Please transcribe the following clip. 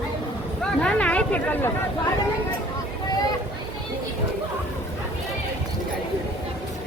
ના ના, અહીંથી કર લો.